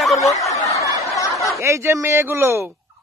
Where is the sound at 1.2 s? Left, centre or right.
Left.